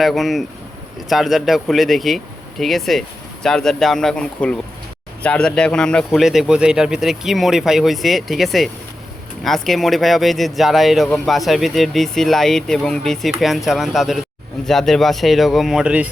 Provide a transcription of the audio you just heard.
এখন চার্জারটা খুলে দেখি, ঠিক আছে? চার্জারটা আমরা এখন খুলবো। চার্জারটা এখন আমরা খুলে দেখবো যে এটার ভিতরে কি মডিফাই হয়েছে, ঠিক আছে? আজকে মডিফাই হবে যে যারা এরকম বাসার ভিতরে ডিসি লাইট এবং ডিসি ফ্যান চালান তাদের, যাদের বাসায় এরকম মোটর।